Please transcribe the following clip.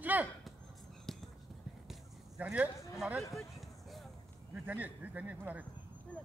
Dernier, on arrête. Le dernier, on arrête.